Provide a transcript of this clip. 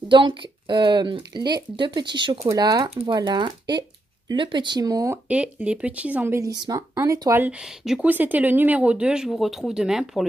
Donc, les deux petits chocolats, voilà, et le petit mot et les petits embellissements en étoiles. Du coup, c'était le numéro 2. Je vous retrouve demain pour le